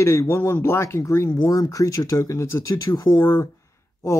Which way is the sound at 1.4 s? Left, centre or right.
Left.